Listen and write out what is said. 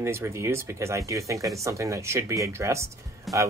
These reviews because I do think that it's something that should be addressed.